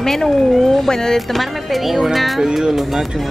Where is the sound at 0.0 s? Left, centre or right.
Centre.